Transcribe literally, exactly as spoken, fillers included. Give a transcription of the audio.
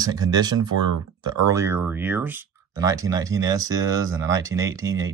Decent condition for the earlier years, the nineteen nineteen S's and the nineteen eighteen,